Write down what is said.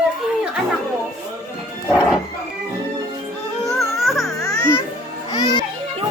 Yung anak ko. Yung